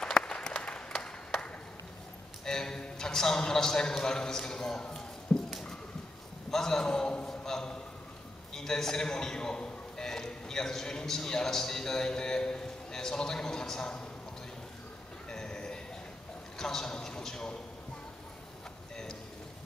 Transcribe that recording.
たくさん話したいことがあるんですけども、まず引退セレモニーを、2月12日にやらせていただいて、その時もたくさん本当に、感謝の気持ちを、